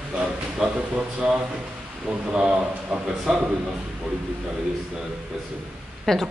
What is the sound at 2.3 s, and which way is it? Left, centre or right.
Speech, right.